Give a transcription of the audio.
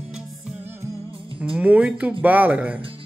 Muito bala, galera.